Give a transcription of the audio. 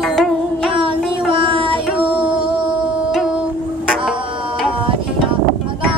풍년이 와요. 아리랑.